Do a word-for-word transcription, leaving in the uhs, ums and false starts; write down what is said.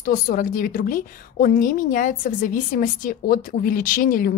сто сорок девять рублей, он не меняется в зависимости от увеличения.